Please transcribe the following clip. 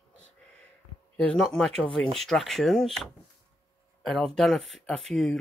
There's not much of instructions, and I've done a few